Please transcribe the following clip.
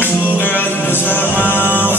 Girl, you deserve my own.